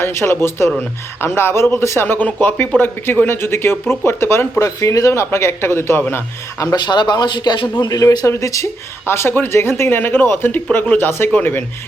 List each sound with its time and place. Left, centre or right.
0.0 s speech: left
2.8 s speech: left
4.6 s speech: left
6.7 s speech: left
7.8 s speech: left
9.0 s speech: left